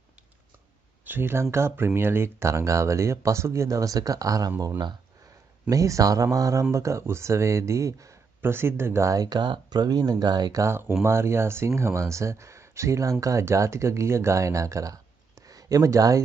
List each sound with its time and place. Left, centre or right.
1.0 s speech: right
4.6 s speech: right
5.7 s speech: right
8.4 s speech: right
9.0 s speech: right
10.6 s speech: right
15.4 s a sound: right